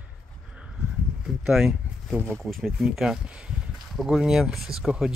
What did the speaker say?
Tutaj, tu wokół śmietnika. Ogólnie wszystko chodzi.